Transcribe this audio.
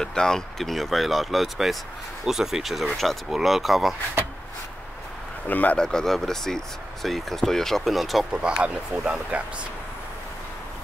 Down, giving you a very large load space. Also features a retractable load cover and a mat that goes over the seats so you can store your shopping on top without having it fall down the gaps.